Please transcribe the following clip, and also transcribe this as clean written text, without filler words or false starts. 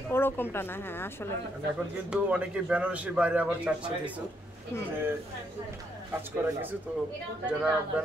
ওরকমটা না। হ্যাঁ, আসলে এখন কিন্তু অনেকে বেনারসির বাইরে আবার চাচ্ছে কিছু, যে কাজ করা কিছু, তো যারা।